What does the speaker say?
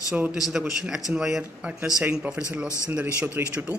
So this is the question. X and Y are partners sharing profits and losses in the ratio 3:2.